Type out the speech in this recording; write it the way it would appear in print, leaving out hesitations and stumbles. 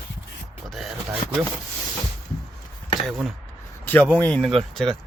그대로 다 있고요. 자, 이거는 기아봉에 있는 걸 제가